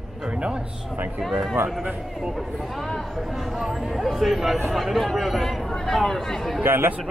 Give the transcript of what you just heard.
Very nice. Thank you very much. Going left.